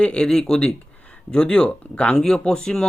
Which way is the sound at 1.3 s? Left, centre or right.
Left.